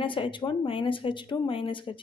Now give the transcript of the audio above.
Minus h1 minus h2 minus h.